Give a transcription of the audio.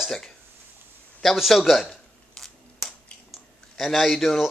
That was so good. And now you're doing.